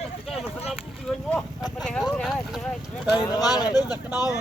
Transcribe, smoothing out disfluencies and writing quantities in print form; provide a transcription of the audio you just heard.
Đây nó ba là đây giặc đau.